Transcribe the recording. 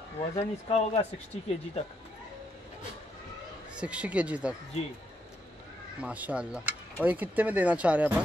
वजन इसका होगा 60 kg तक। 60 kg तक। जी। माशाअल्लाह। और ये कितने में देना चाह रहे हैं अपन?